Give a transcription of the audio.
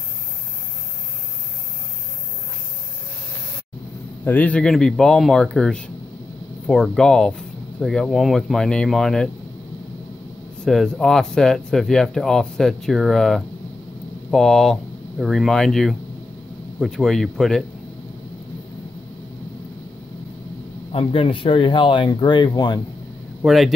Now these are going to be ball markers for golf. So I got one with my name on it. It says offset, so if you have to offset your ball, it'll remind you which way you put it. I'm going to show you how I engrave one. What I